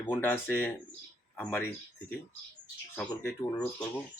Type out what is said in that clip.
বোনটা আছে আমবাড়ি থেকে। সকলকে একটু অনুরোধ করব।